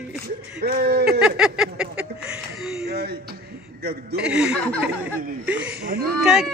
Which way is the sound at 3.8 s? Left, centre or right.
Right.